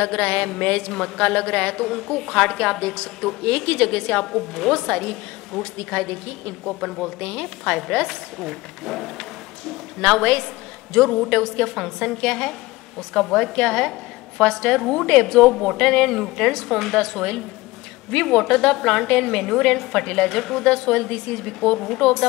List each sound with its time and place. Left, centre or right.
0.0 s a sound: left
2.0 s a woman's voice: centre
2.8 s a sound: centre
3.4 s a woman's voice: left
6.6 s speech: centre
7.2 s a sound: left
7.7 s a woman's voice: centre
8.1 s speech: centre
10.0 s a woman's voice: centre
15.9 s a woman's voice: centre